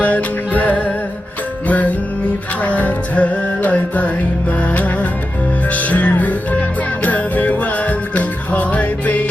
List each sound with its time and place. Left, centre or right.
0.0 s music: left